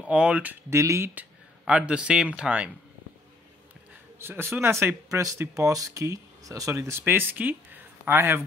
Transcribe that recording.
Alt Delete at the same time. So as soon as I press the pause key, sorry, the space key, I have